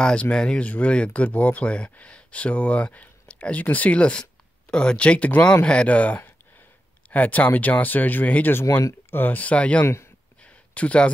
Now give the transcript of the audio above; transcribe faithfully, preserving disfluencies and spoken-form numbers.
Man, he was really a good ball player. So, uh, as you can see, look, uh, Jake DeGrom had uh, had Tommy John surgery, and he just won uh, Cy Young two thousand.